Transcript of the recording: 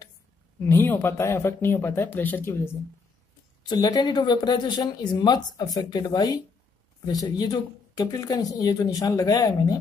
नहीं हो पाता है, अफेक्ट नहीं हो पाता है प्रेशर की वजह से। So latent heat of vaporization is much affected by pressure. ये जो कैपिटल का ये जो निशान लगाया है मैंने।